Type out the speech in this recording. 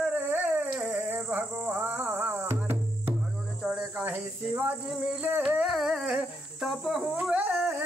रे भगवान। गरुड़ चढ़ कहीं शिवाजी मिले तप हुए।